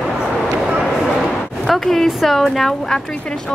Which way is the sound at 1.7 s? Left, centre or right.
Centre.